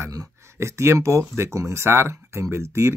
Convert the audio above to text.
Es tiempo de comenzar a invertir.